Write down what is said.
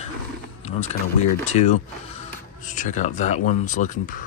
That one's kind of weird too. Let's check out that one. It's looking